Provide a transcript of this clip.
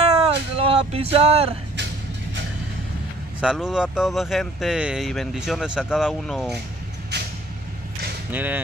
Se lo vas a pisar. Saludo a toda gente y bendiciones a cada uno. Miren.